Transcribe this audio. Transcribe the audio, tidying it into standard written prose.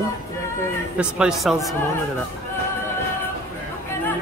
This place sells hamon, look at that.